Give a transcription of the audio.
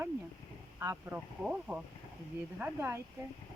А про кого відгадайте.